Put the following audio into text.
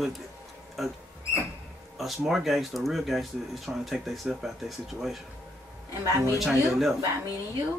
But a smart gangster, a real gangster, is trying to take themselves out that situation. And by meeting you,